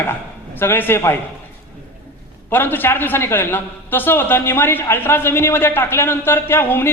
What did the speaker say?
नका, सगळे सेफ आहेत. परंतु 4 दिवसांनी कळेल ना. तसं होतं, निमारिच अल्ट्रा जमिनीमध्ये टाकल्यानंतर त्या हुमणी.